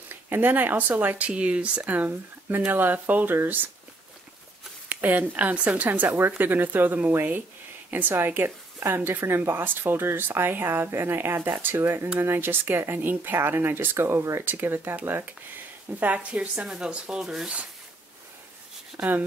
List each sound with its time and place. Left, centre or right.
0.1 s speech: right
4.8 s a woman's voice: right
14.4 s speech: right
16.0 s speech: right; by 17.5 s centre
19.0 s speech: centre